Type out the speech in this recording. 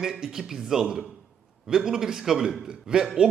iki pizza alırım. Ve bunu birisi kabul etti. Ve o